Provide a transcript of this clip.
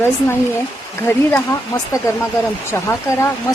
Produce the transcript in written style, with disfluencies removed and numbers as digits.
गरज नाही आहे. घरी राहा, मस्त गरमागरम चहा करा. मस्त.